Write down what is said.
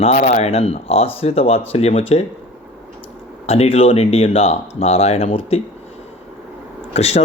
నారాయణన్ ఆశ్రిత వాత్సల్యముచే అన్నిటిలో నిండి ఉన్న నారాయణమూర్తి కృష్ణ.